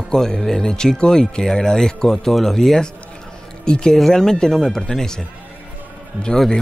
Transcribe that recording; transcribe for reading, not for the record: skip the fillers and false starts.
Desde chico y que agradezco todos los días y que realmente no me pertenecen. Yo,